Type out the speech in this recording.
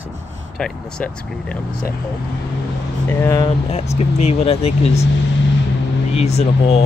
And tighten the set screw down, the set bolt. And that's given me what I think is reasonable.